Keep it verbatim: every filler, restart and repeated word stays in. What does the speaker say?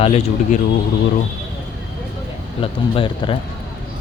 College ಹುಡುಗಿರು ಹುಡುಗರು ಎಲ್ಲ ತುಂಬ ಇರ್ತಾರೆ.